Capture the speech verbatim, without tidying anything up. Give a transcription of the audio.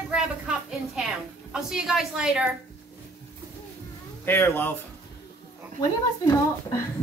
Grab a cup in town. I'll see you guys later. Here, love. When you must be home.